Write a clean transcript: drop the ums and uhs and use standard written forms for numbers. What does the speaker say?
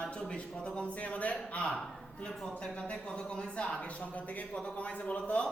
24, কত কমছে আমাদের? 8। তাহলে প্রত্যেকটাতে কত কমাইছে? আগের সংখ্যা থেকে কত কমাইছে বলো তো?